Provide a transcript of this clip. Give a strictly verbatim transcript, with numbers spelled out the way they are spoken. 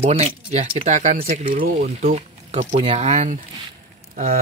Bone ya. Kita akan cek dulu untuk kepunyaan.